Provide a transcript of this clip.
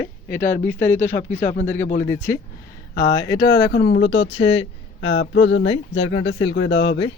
এটার বিস্তারিত সব কিছু আপনাদেরকে বলে দিচ্ছি। এটার এখন মূলত হচ্ছে প্রয়োজন নাই, যার কারণে এটা সেল করে দেওয়া হবে।